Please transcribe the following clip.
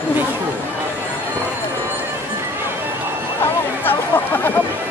没去。